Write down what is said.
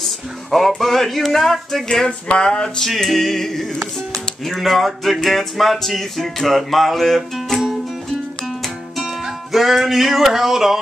Oh, but you knocked against my cheese. You knocked against my teeth and cut my lip. Then you held on.